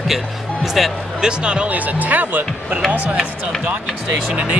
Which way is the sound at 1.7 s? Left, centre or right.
Right.